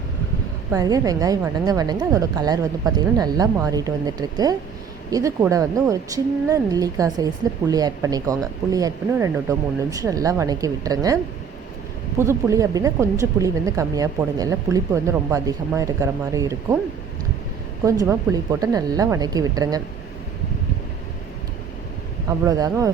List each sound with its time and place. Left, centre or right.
0.7 s speech: centre
12.2 s speech: centre
17.8 s speech: centre
22.3 s speech: centre